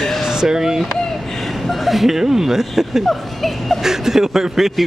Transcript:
Sorry. You're mad. They were really